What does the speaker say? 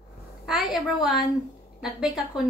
Hi everyone! Nag-bake ako.